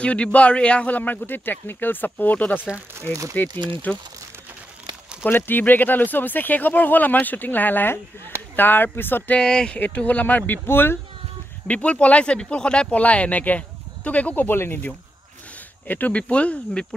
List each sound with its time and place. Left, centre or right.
0.0 s speech: left
5.2 s speech: left
9.4 s speech: centre
9.8 s speech: left
11.6 s speech: left
13.0 s speech: left
15.9 s speech: left